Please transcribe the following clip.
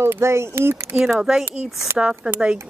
They eat, you know, they eat stuff and they